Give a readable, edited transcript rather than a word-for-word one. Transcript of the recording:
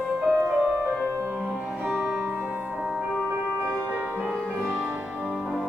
(no speech)